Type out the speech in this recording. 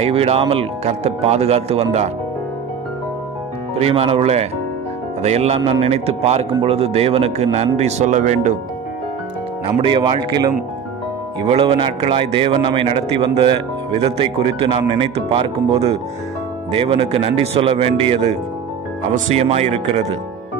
கைவிடாமல் கர்த்தர் பாதுகாத்து வந்தார். பிரியமானவர்களே, அதையெல்லாம் நான் நினைத்து பார்க்கும் பொழுது தேவனுக்கு நன்றி சொல்ல வேண்டும். நம்முடைய வாழ்க்கையிலும் இவ்வளவு நாட்களாய் தேவன் நம்மை நடத்தி வந்த விதத்தை குறித்து நாம் நினைத்து பார்க்கும்போது தேவனுக்கு நன்றி சொல்ல வேண்டியது அவசியமாயிருக்கிறது.